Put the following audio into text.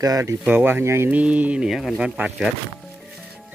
Di bawahnya ini ya kawan-kawan padat.